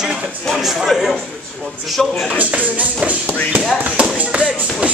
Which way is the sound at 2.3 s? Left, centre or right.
Right.